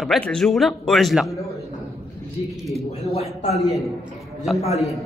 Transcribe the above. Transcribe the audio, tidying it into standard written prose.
أربعة العجوله وعجلة. بلجيكيين، واحد طالياني، عجل طالياني.